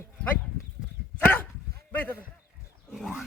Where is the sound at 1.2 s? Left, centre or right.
Left.